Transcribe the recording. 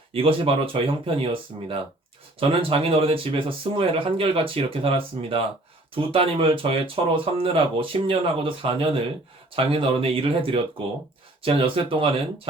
이것이 바로 저의 형편이었습니다. 저는 장인어른의 집에서 20해를 한결같이 이렇게 살았습니다. 두 따님을 저의 처로 삼느라고 10년하고도 4년을 장인어른의 일을 해드렸고 지난 엿새 동안은